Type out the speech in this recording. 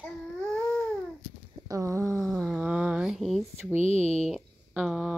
Aw, he's sweet. Aw.